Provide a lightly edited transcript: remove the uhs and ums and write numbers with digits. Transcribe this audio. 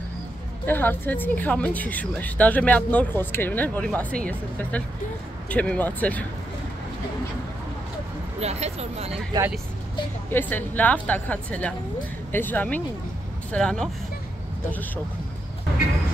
Դե հարցրեցինք, ամեն ինչ հիշում էր։ Դաժե մի հատ նոր խոսքեր ուներ, որի մասին ես այդպես էլ չեմ իմացել։ Ուրախ ես, որ ման ենք գալիս։ Ես էլ լավ տաքացել եմ։ Այս ժամին սրանով դաժե շոկում եմ։